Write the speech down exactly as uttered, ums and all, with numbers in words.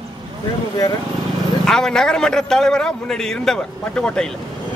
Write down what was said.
அவன் நகரமன்ற தலைவரா முன்னாடி இருந்தவன் பட்டுக்கோட்டையில்.